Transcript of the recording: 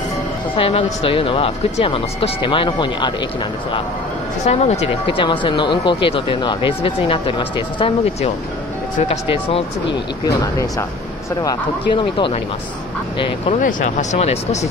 篠山口というのは福知山の少し手前の方にある駅なんですが、篠山口で福知山線の運行系統というのは別々になっておりまして、篠山口を通過してその次に行くような電車、それは特急のみとなります。この電車は発車まで少し